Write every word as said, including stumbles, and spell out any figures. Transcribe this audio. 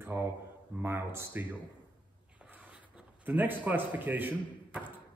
Call mild steel. The next classification